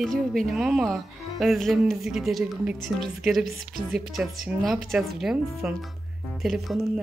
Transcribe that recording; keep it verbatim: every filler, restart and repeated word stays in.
Geliyor benim ama özleminizi giderebilmek için Rüzgar'a bir sürpriz yapacağız şimdi. Ne yapacağız biliyor musun? Telefonun